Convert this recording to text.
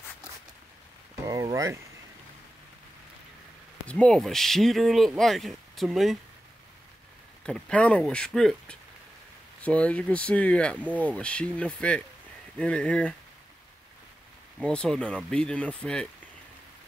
All right. It's more of a sheeter look like it to me, because the panel was stripped. So as you can see, you got more of a sheeting effect in it here, more so than a beating effect.